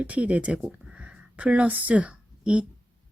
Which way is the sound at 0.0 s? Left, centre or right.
Centre.